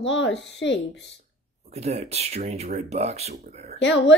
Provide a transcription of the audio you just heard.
Lot of shapes. Look at that strange red box over there. Yeah, what?